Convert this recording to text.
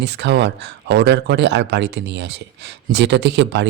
খাবার অর্ডার করে আর বাড়িতে নিয়ে আসে, যেটা দেখে বাড়ির।